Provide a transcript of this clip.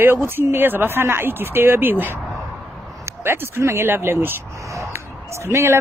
Yokuthi ninikeze abafana igift eyobiwe. Uyathi sikhuluma nge-love language, sikhulume nge-love.